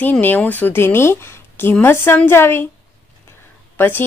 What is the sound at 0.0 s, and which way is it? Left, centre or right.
Speech, left.